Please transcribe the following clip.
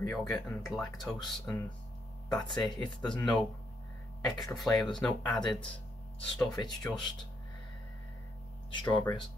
Yogurt and lactose, and that's it. There's no extra flavour, there's no added stuff, it's just strawberries.